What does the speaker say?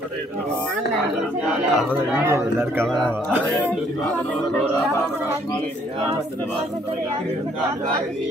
அப்பதான் வீடியோ எல்லாரும் கவராவா.